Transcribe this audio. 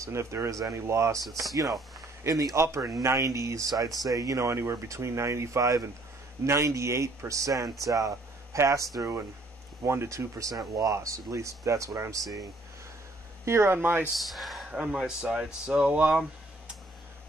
And if there is any loss, it's, you know, in the upper 90s, I'd say, you know, anywhere between 95 and 98% pass through and 1 to 2% loss. At least that's what I'm seeing here on my side. So,